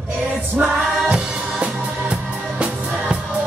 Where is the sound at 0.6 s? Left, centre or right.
Right.